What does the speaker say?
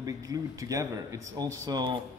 Be glued together. It's also